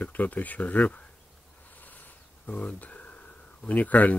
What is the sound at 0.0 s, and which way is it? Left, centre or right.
Speech, left.